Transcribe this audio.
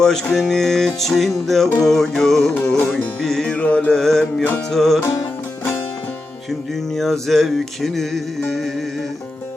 Aşkın içinde oy oy bir alem yatar. Tüm dünya zevkini.